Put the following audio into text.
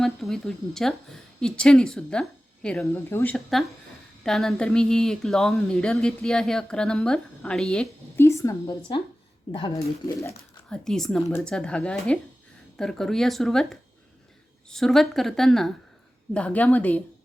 तुम्ही तुमच्या इच्छेनेसुद्धा हे रंग घेऊ शकता. त्यानंतर मी ही एक लाँग निडल घेतली आहे 11 नंबर आणि एक 30 नंबरचा धागा घेतलेला आहे. हा 30 नंबरचा धागा आहे. तर करूया सुरुवात. सुरुवात करताना धाग्यामध्ये.